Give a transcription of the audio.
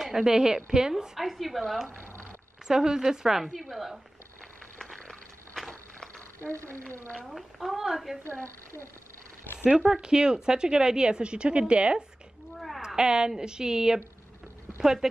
Are they hit pins? I see Willow. So who's this from? I see Willow. There's a Willow. Oh, look, it's a disc. Super cute. Such a good idea. So she took a disc and she put the